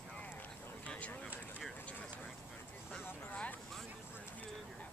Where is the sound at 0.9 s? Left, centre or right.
Left.